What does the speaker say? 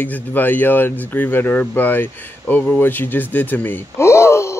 By yell and scream at her by over what she just did to me.